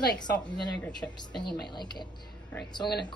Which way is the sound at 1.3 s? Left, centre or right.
Centre.